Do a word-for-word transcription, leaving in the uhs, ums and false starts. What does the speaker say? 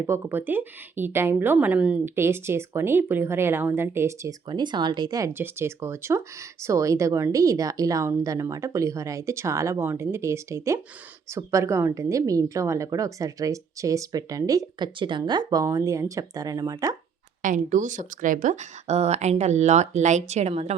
సరిపోకపోతే ఈ టైంలో మనం టేస్ట్ చేసుకొని, పులిహోర ఎలా ఉందని టేస్ట్ చేసుకొని సాల్ట్ అయితే అడ్జస్ట్ చేసుకోవచ్చు. సో ఇదిగోండి, ఇదా ఇలా ఉందన్నమాట పులిహోర అయితే. చాలా బాగుంటుంది, టేస్ట్ అయితే సూపర్గా ఉంటుంది. మీ ఇంట్లో వాళ్ళకు కూడా ఒకసారి ట్రై చేసి పెట్టండి, ఖచ్చితంగా బాగుంది అని చెప్తారనమాట. And do subscribe and like చేయడం మాత్రం.